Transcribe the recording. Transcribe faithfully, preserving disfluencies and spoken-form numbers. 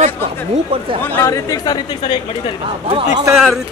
मुंह पर से। ऋतिक सर, ऋतिक सर एक मिनट इधर। ऋतिक सर।